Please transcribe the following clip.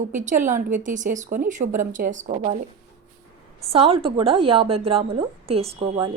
పిచ్చల్ లాంటివి తీసేసుకొని శుభ్రం చేసుకోవాలి. సాల్ట్ కూడా 50 గ్రాములు తీసుకోవాలి.